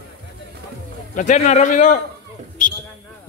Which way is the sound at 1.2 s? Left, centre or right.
Left.